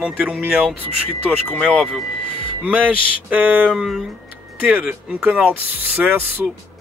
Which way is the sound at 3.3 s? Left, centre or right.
Centre.